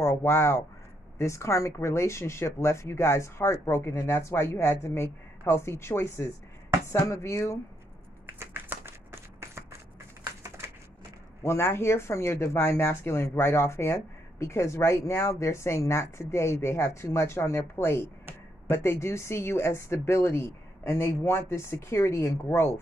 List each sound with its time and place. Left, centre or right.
0.0 s speech: left
8.3 s a sound: right
11.4 s speech: left